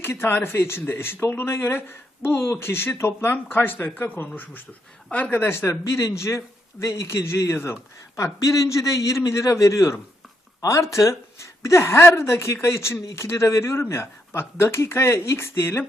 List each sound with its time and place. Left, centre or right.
0.0 s speech: left
5.9 s a man's voice: left